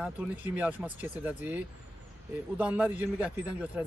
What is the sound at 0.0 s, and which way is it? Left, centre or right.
A man's voice, centre.